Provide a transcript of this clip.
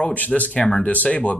Approach this camera and disable it.